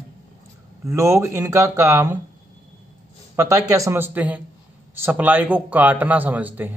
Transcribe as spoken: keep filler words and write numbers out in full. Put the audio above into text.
लोग इनका काम पता क्या समझते हैं, सप्लाई को काटना समझते हैं।